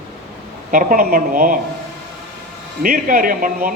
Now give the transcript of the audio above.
தர்ப்பணம் பண்ணுவோம், நீர்க்காரியம் பண்ணுவோம்.